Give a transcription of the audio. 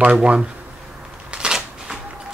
By one.